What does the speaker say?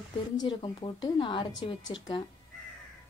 பெருஞ்சீரகம் போட்டு நான் அரைச்சி வச்சுருக்கேன்.